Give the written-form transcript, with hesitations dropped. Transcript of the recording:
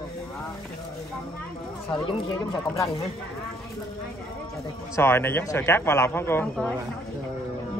Xoài giống xoài Cam Ranh hả? Xoài này giống xoài cát Hòa Lộc hả cô?